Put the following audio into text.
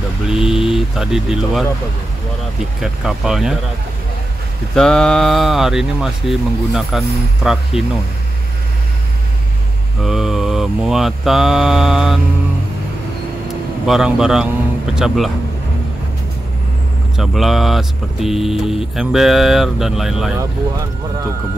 Udah beli tadi di luar tiket kapalnya. Kita hari ini masih menggunakan truk Hino. Muatan barang-barang pecah belah seperti ember dan lain-lain untuk.